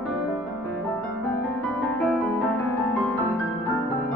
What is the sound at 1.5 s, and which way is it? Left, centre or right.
Music, centre.